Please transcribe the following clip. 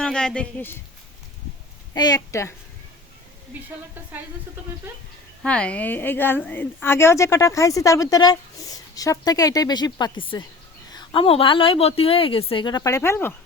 গায়ে দেখিস, এই একটা বিশাল একটা সাইজ আছে তো পেঁপে। হ্যাঁ, এই আগেও যে কটা খাইছি তার ভিতরে সব থেকে এটাই বেশি পাকিছে। আমো ভালোই বতি হয়ে গেছে, এগুলো পাড়ে ফেলবো।